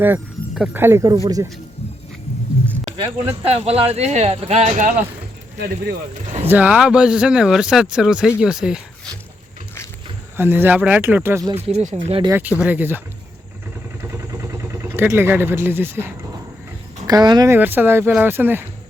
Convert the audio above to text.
ખાલી કરવું પડશે. ભેગું નથી થાય, પલાળ દે એટલે ગાય ગાળો ગાડી ભરી વાળી. જો આ બાજુ છે ને વરસાદ શરૂ થઈ ગયો છે અને જે આપણે આટલો ટ્રસ બાકી રહ્યું છે ને, ગાડી આખી ભરાઈ ગઈ. જો કેટલી ગાડી ભરી લીધી છે. કાંઈ વાંધો નહીં, વરસાદ આવે પહેલાં આવશે ને.